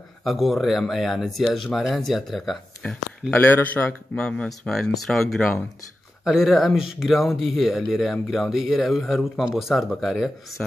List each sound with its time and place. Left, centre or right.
0.2 s speech: centre
2.8 s speech: centre
3.3 s speech: left; by 10.3 s centre